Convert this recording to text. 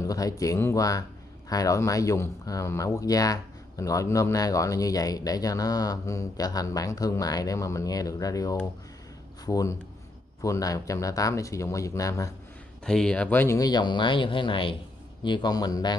Có thể chuyển qua thay đổi mã dùng, mã quốc gia, mình gọi nôm na gọi là như vậy, để cho nó trở thành bản thương mại để mà mình nghe được radio full full đài 108 để sử dụng ở Việt Nam ha. Thì với những cái dòng máy như thế này, như con mình đang.